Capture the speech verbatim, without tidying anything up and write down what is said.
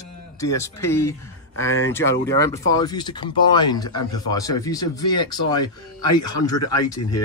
D S P and J L Audio amplifier. I've used a combined amplifier. So I've used a V X I eight hundred eight in here.